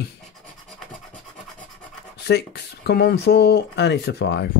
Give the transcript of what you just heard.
6, come on, 4, and it's a 5.